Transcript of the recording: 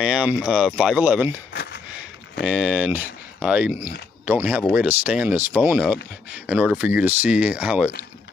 I am 5'11", and I don't have a way to stand this phone up in order for you to see how it